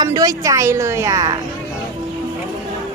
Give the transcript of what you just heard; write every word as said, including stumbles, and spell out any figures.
ำด้วยใจเลยอ่ะ